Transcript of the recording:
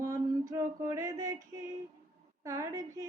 মন্ত্র করে দেখি তার।